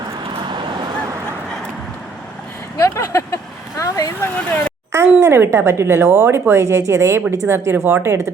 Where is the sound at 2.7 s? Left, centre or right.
Left.